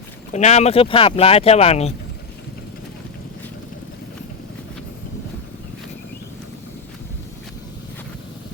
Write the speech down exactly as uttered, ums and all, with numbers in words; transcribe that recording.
คุณน้ามันคือภาพร้ายแท้วางนี่